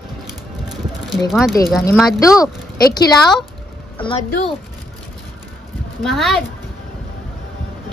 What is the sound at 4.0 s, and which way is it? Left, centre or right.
Speech, left.